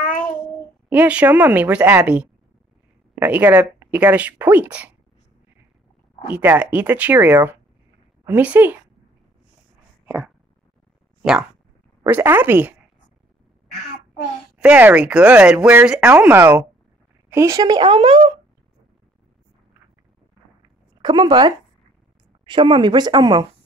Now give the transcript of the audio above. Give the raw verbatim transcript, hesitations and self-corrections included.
Yeah, show Mommy. Where's Abby? No, you gotta, you gotta point. Eat that. Eat the Cheerio. Let me see. Here. Now, where's Abby? Abby. Very good. Where's Elmo? Can you show me Elmo? Come on, bud. Show Mommy. Where's Elmo?